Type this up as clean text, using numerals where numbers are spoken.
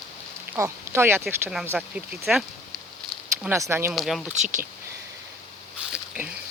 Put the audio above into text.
O, tojad jeszcze nam zakwitł, widzę. U nas na nie mówią buciki.